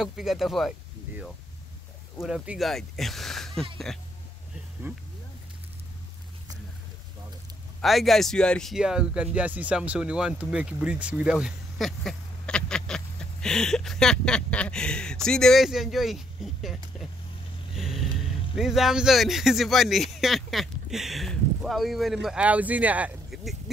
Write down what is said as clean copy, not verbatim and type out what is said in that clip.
Kupiga tofali? Ndio. Unapiga aje? Hi guys, we are here. We can just see Samson want to make bricks without. See the way he's enjoying. This Samson is funny. Wow, even I have seen.